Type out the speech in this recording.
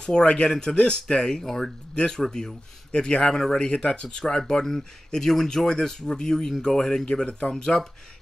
Before I get into this day, or this review, if you haven't already, hit that subscribe button. If you enjoy this review, you can go ahead and give it a thumbs up.